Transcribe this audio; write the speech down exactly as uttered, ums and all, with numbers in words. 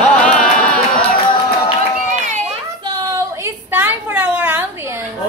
Okay, so it's time for our audience.